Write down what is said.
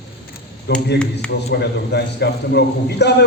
Dobiegli z Wrocławia do Gdańska w tym roku. Witamy.